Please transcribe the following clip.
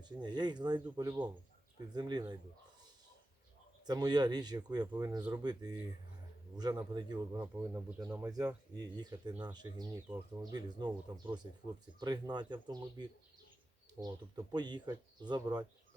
Чи ні. Я їх знайду по-любому. З-під землі знайду. Це моя річ, яку я повинен зробити. І вже на понеділок вона повинна бути на мазях і їхати на Шегині по автомобілі. Знову там просять хлопці пригнати автомобіль. О, тобто поїхати, забрати.